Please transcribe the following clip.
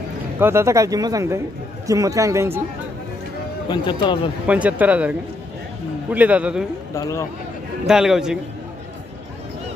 का दादा, काय किंमत सांगताय? किंमत काय सांगताय यांची? 75,000. 75,000 का? कुठले दादा तुम्ही? ढालगाव. ढालगावची का?